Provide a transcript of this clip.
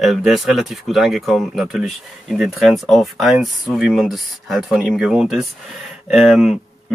Der ist relativ gut angekommen, natürlich in den Trends auf 1, so wie man das halt von ihm gewohnt ist.